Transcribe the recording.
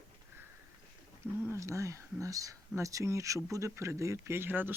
Ну, не знаю, у нас на цю ніч що буде, передають 5 градусів.